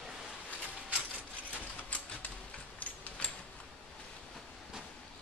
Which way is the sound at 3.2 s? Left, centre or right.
Left.